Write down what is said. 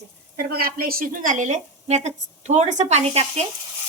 तर बघा, आपलं हे शिजून झालेलं आहे. मी आता थोडंसं पाणी टाकते.